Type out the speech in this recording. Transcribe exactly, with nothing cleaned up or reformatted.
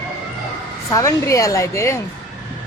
Seven ரியாலா இது?